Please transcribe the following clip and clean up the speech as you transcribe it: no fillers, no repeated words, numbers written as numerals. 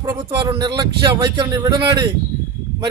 ప్రభుత్వాలు నిర్లక్ష్య వైఖరిని విడనాడి.